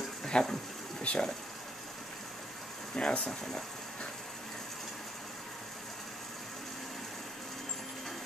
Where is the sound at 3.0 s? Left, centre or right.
Left.